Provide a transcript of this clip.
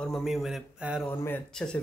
और मम्मी मेरे पैर और में अच्छे से।